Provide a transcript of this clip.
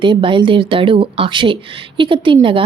బయలుదేరుతాడు అక్షయ్. ఇక తిన్నగా.